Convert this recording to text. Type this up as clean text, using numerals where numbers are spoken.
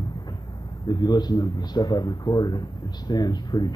If you listen to the stuff I've recorded, it stands pretty